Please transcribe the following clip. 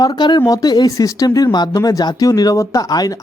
সরকারের মতে এই সিস্টেমটির মাধ্যমে জাতীয় নিরাপত্তা আইন